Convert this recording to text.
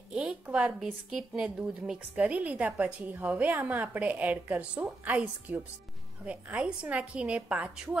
એકવાર બિસ્કિટને દૂધ મિક્સ કરી લીધા પછી હવે આમાં આપણે એડ કરશું આઈસ ક્યુબ્સ. હવે આઈસ નાખીને પાછું.